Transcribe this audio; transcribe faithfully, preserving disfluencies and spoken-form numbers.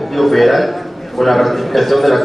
Ejecutivo Federal con la ratificación de la